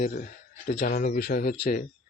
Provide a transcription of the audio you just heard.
একটু জানানোর বিষয় হচ্ছে।